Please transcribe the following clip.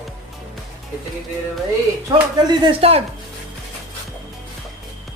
कितनी देर है भाई? छोड़ो जल्दी से स्टार्ट।